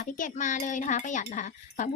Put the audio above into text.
ไปเก็บมาเลยนะคะ ประหยัดนะคะ